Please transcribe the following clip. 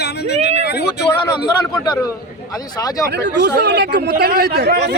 పువ్వు చూడాలని అందరూ అనుకుంటారు, అది సహజం. చూసావు మొత్తానికి అయితే.